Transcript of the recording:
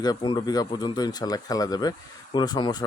বিঘা 15 বিঘা পর্যন্ত ইনশাল্লাহ খেলা যাবে, কোনো সমস্যা।